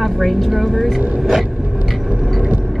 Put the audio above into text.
Have Range Rovers.